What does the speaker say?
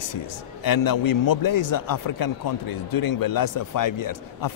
And we mobilize African countries during the last 5 years.